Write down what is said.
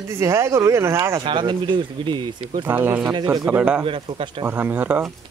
দিছি হ্যাঁ করবো না হ্যাঁ। সারাদিন ভিডিও করছি, ভিডিও হইছে। ভালো লাগতো বেটা। ফোকাসটা। ওর আমি হর।